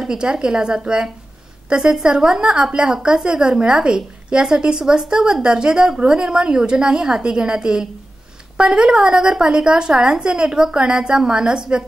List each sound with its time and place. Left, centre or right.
0.0 s a woman's voice: centre